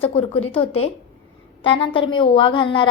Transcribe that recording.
कुरकुरीत होते. त्यानंतर मी ओवा घालणार.